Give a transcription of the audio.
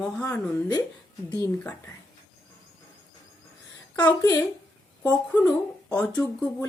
মহা আনন্দে দিন কাটায়। কাউকে কখনো অযোগ্য বলে।